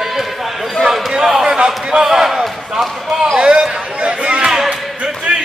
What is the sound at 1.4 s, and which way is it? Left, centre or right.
Basketball bounce, right.